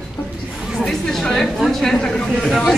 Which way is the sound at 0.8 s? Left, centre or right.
Centre.